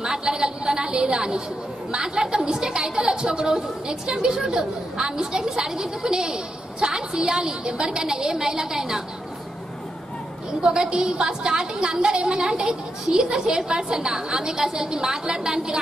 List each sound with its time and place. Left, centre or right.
0.0 s chatter: centre
1.9 s a woman's voice: centre
10.6 s a woman's voice: centre